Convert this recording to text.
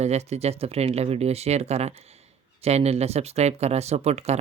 जास्तीत जास्त फ्रेंडला video share करा, चॅनलला सबस्क्राईब करा, सपोर्ट करा.